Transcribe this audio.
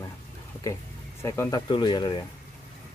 Oke, saya kontak dulu ya lur ya.